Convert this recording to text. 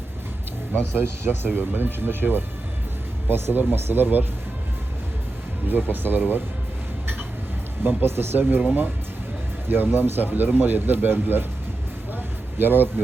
Ben sadece sıcak seviyorum. Benim içinde şey var. Pastalar mastalar var. Güzel pastaları var. Ben pasta sevmiyorum ama yanımda misafirlerim var. Yediler, beğendiler. Yalan atmıyorum.